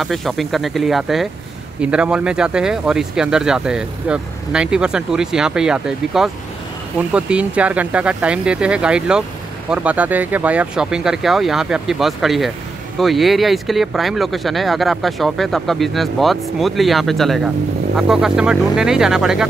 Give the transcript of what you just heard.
पे शॉपिंग करने के लिए आते हैं, इंदिरा मॉल में जाते हैं और इसके अंदर जाते हैं। 90% टूरिस्ट यहाँ पे ही आते हैं, because उनको 3-4 घंटा का टाइम देते हैं गाइड लोग और बताते हैं कि भाई आप शॉपिंग करके आओ, यहाँ पे आपकी बस खड़ी है। तो ये एरिया इसके लिए प्राइम लोकेशन है। अगर आपका शॉप है तो आपका बिजनेस बहुत स्मूथली यहाँ पे चलेगा, आपको कस्टमर ढूंढने नहीं जाना पड़ेगा।